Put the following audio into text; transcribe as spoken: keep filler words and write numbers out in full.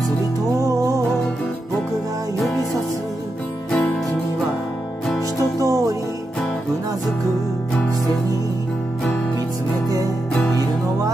りと僕が指さす。君は一通りうなずくくせに見つめているのは。